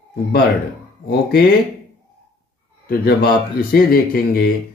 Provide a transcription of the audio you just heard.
Bird. Okay, तो जब आप इसे देखेंगे।